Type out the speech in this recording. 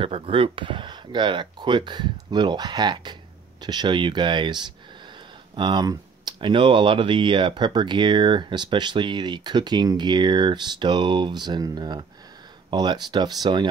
Prepper Group. I got a quick little hack to show you guys. I know a lot of the prepper gear, especially the cooking gear, stoves and all that stuff selling.